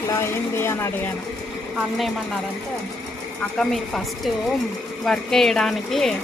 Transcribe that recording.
ఇలా అయింది అని అడిగాను. అన్న ఏమన్నారంటే, అక్క మీరు ఫస్ట్ వర్క్ వేయడానికి.